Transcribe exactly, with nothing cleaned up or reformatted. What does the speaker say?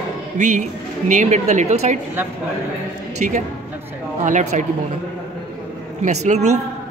We named it the lateral side. Left. ठीक है, हाँ, लेफ्ट साइड की बोन है। Mastoid groove.